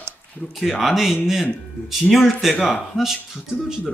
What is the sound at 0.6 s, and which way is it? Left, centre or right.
Speech, centre.